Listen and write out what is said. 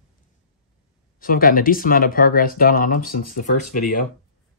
So I've gotten a decent amount of progress done on them since the first video.